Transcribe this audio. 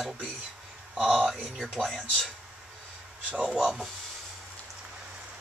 That'll be in your plans. So.